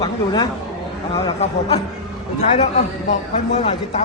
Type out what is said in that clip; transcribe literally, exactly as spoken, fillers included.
หวังอยู่นะเอาละครับผมอ่ะสุดท้ายแล้วอ่ะบอกแฟนมวยหน่อยติดตาม